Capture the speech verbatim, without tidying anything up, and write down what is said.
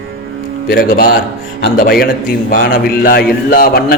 பிறகு பார், அந்த பயணத்தின் வானவில்லா எல்லா வண்ண.